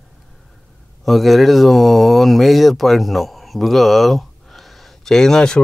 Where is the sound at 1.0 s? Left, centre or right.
Centre.